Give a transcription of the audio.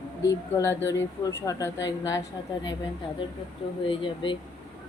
Deep গলা দড়ি ফুল short হাতা, গ্লাস হাতা নেবেন তাদের ক্ষেত্রেও হয়ে যাবে।